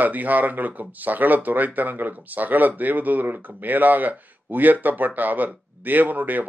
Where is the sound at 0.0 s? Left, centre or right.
Right.